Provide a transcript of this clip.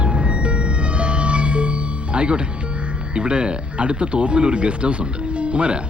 ആയിക്കോട്ടെ, ഇവിടെ അടുത്ത തോപ്പിൽ ഒരു ഗസ്റ്റ് ഹൗസ് ഉണ്ട്. കുമാര.